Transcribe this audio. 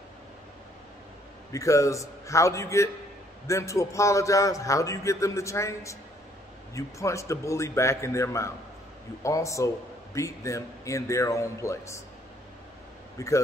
Because how do you get them to apologize? How do you get them to change? You punch the bully back in their mouth. You also beat them in their own place. Because